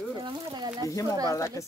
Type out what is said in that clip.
Le vamos a regalar Dijimos, ¿verdad? Que